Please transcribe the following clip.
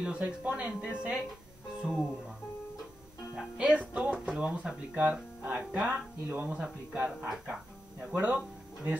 Los exponentes se suman. Esto lo vamos a aplicar acá y lo vamos a aplicar acá, ¿de acuerdo? De